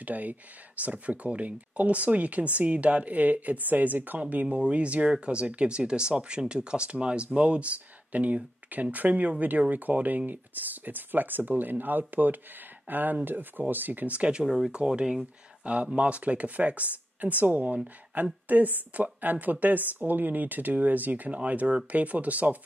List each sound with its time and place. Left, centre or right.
0.0 s speech: right
4.5 s speech: right
14.4 s speech: centre
15.6 s speech: right